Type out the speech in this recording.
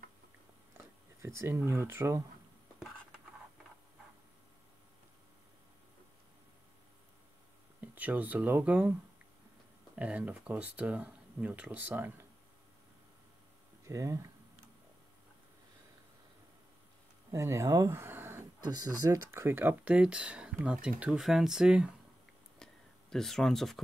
If it's in neutral, it shows the logo and of course the neutral sign. Okay. Anyhow, this is it. Quick update, nothing too fancy. This runs of course.